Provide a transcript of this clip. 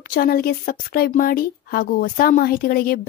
ಚಾನಲ್ಗೆ ಸಬ್ಸ್ಕ್ರೈಬ್ ಮಾಡಿ ಹಾಗೂ ಹೊಸ ಮಾಹಿತಿಗಳಿಗೆ.